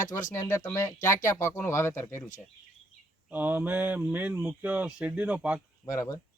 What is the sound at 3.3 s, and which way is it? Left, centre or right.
Mantra, right.